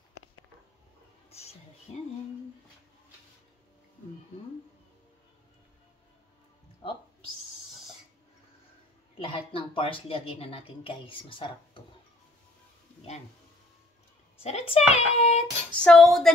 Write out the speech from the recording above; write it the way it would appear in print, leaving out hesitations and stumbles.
So, yan. Oops. Lahat ng parsley lagay na natin, guys. Masarap to. Yan. So, that's it! So, the